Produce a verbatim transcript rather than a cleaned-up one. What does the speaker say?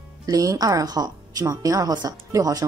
零二号是吗？零二号色，六毫升。